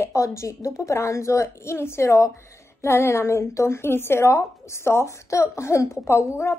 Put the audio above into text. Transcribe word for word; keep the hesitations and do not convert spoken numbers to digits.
Oggi dopo pranzo inizierò l'allenamento. Inizierò soft, ho un po' paura.